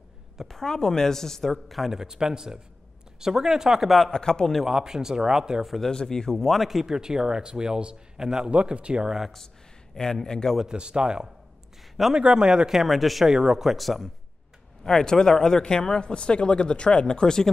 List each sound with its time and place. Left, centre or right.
0.5 s speech: centre
1.9 s speech: centre
4.1 s speech: centre
4.6 s speech: centre
5.9 s speech: centre
8.5 s speech: right
10.2 s speech: centre
10.7 s speech: right
12.7 s speech: centre
13.3 s speech: centre
13.7 s speech: centre